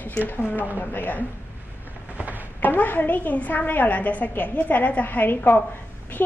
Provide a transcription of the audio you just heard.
少少通窿咁樣樣。咁咧，佢呢件衫咧有兩隻色嘅，一隻咧就係呢個偏。